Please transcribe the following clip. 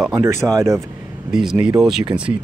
Underside of these needles, you can see